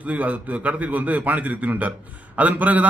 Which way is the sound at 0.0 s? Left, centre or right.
Right.